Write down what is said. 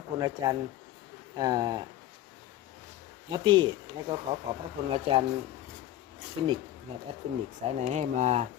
คุณอาจารย์ นอตตี้และก็ขอขอบพระคุณอาจารย์ ฟินิกนะครับแอดฟินิกสายไหนให้มา